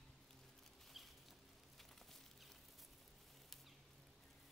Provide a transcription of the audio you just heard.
(no speech)